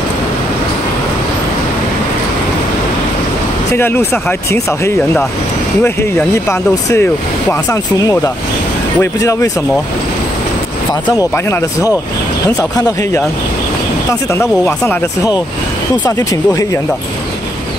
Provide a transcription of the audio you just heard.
现在路上还挺少黑人的，因为黑人一般都是晚上出没的，我也不知道为什么。反正我白天来的时候很少看到黑人，但是等到我晚上来的时候，路上就挺多黑人的。